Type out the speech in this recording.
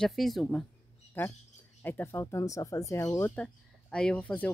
Já fiz uma, tá? Aí tá faltando só fazer a outra. Aí eu vou fazer o